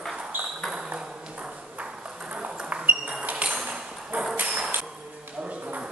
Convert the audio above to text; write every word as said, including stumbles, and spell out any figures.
Хороший.